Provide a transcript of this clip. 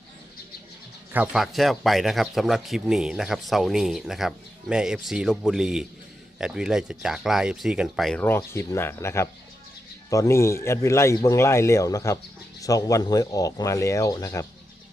ครับฝากแชร์ออกไปนะครับสำหรับคลิปนี้นะครับเสาร์นี้นะครับแม่ FC ลพบุรีแอดวิไลจะจากลา FC กันไปรอคลิปหน้านะครับ ตอนนี้แอดวิไลเบื้องไล่แล้วนะครับซองวันหวยออกมาแล้วนะครับ